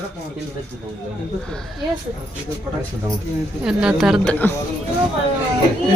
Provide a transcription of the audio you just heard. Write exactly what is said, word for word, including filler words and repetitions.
ಎಲ್ಲ ಥರದ್ದು.